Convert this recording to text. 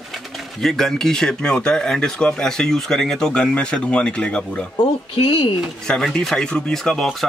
ये गन की शेप में होता है एंड इसको आप ऐसे यूज करेंगे तो गन में से धुआं निकलेगा पूरा। 75 रुपीज का बॉक्स।